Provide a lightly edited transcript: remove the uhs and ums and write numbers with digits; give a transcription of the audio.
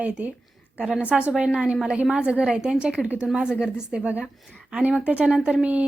येते, कारण सासूबाईंना आणि मला हे माझं घर आहे, त्यांच्या खिडकीतून माझं घर दिसते बघा. आणि मग त्याच्यानंतर मी.